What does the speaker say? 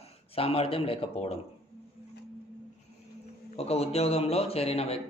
సామర్థ్యం లేకపోవడం. ఒక ఉద్యోగంలో చేరిన వ్యక్తి.